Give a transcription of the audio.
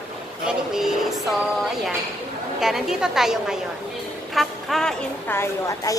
Anyway, so ayan. Kaya nandito tayo ngayon. Kakain tayo at ayan.